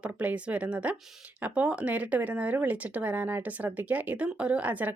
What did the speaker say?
Place വരുന്നത്. അപ്പോൾ നേരിട്ട് വരുന്നവർ വിളിച്ചിട്ട് വരാനായിട്ട് ശ്രദ്ധിക്കുക. ഇതും ഒരു അജറക്.